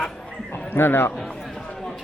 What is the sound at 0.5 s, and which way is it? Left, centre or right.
Speech, left.